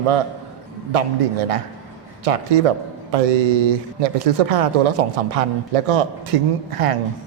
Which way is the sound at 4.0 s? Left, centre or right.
Right.